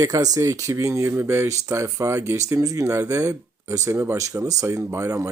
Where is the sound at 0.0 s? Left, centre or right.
Right.